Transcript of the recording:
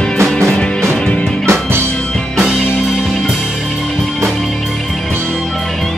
(no speech)